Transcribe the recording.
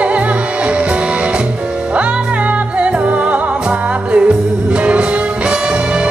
Unraveling all my blues.